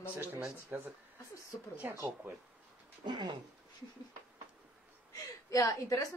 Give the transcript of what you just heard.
В същия момент си казах, Аз съм супер тя колко е? Интересно.